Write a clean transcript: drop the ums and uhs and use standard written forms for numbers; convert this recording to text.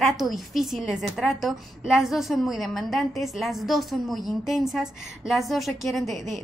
Difíciles de trato, las dos son muy demandantes, las dos son muy intensas, las dos requieren de